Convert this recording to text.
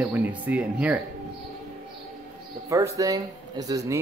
When you see it and hear it. The first thing is this